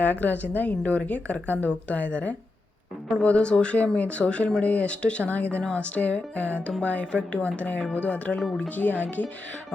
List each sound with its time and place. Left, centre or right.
0.0 s a woman's voice: left